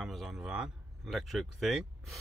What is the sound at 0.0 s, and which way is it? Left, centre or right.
Speech, centre.